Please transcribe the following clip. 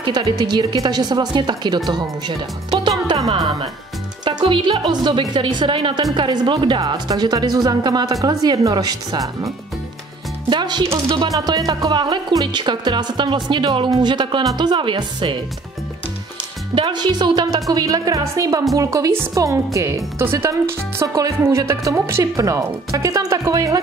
Tady ty dírky, takže se vlastně taky do toho může dát. Potom tam máme takovýhle ozdoby, které se dají na ten karisblok dát, takže tady Zuzanka má takhle s jednorožcem. Další ozdoba na to je takováhle kulička, která se tam vlastně dolů může takhle na to zavěsit. Další jsou tam takovýhle krásný bambulkový sponky, to si tam cokoliv můžete k tomu připnout. Tak je tam takovejhle